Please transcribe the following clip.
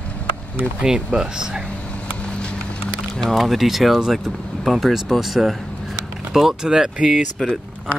New paint bus. Now all the details, like the bumper is supposed to bolt to that piece, but it